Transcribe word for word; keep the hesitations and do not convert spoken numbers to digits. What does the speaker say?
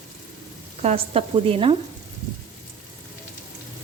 కాస్త పుదీనా.